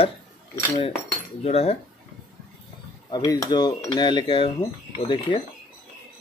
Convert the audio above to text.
इसमें जोड़ा है। अभी जो नया लेके आया हूँ वो देखिए।